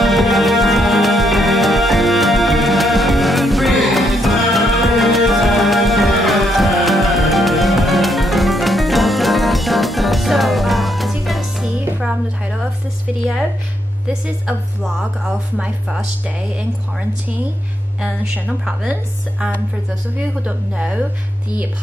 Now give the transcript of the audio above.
So as you can see from the title of this video, this is a vlog of my first day in quarantine in Shandong province. And for those of you who don't know, the